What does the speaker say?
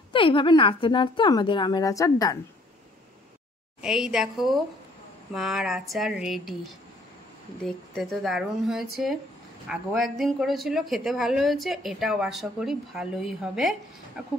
তো এইভাবে নাড়তে নাড়তে আমাদের আমের আচার ডান। এই দেখো মার আচার রেডি, দেখতে তো দারুণ হয়েছে। আগেও একদিন করেছিল, খেতে ভালো হয়েছে, এটাও আশা করি ভালোই হবে। আর খুব